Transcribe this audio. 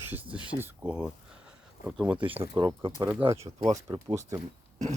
6,6, у кого автоматична коробка передач. От у вас, припустимо,